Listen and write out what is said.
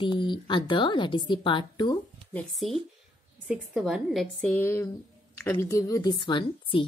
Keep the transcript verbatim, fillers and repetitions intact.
The other, that is the part two. Let's see. Sixth one, let's say I will give you this one. See.